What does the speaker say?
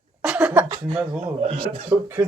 Bu içilmez oğlum. Çok kötü.